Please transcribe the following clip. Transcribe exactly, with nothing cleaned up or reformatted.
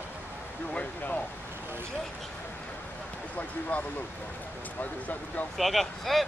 You're away from the call. It's like D. Robert Lewis. All right, get set, let's go. Saga. Set.